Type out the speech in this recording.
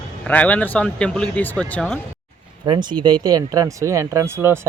రాఘవేంద్ర స్వామి టెంపుల్కి తీసుకొచ్చాం. ఫ్రెండ్స్, ఇదైతే ఎంట్రన్స్లో.